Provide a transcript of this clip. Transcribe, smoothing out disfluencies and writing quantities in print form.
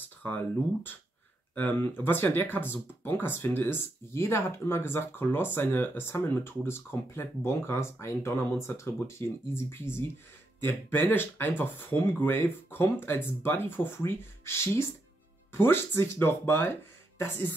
Astraloud. Was ich an der Karte so bonkers finde, ist, jeder hat immer gesagt, Koloss, seine Summon-Methode ist komplett bonkers. Ein Donnermonster tributieren, easy peasy. Der banisht einfach vom Grave, kommt als Buddy for free, schießt, pusht sich nochmal. Das ist